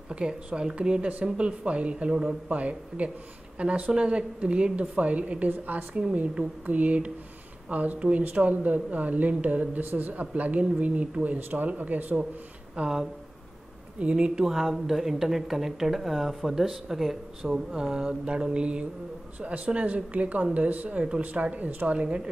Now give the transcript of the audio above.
Okay, so I'll create a simple file, hello.py. Okay, and as soon as I create the file, it is asking me to create to install the linter. This is a plugin we need to install. Okay, so you need to have the internet connected for this. Okay, so that only. So as soon as you click on this, it will start installing it.